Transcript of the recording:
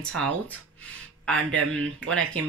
Out, and when I came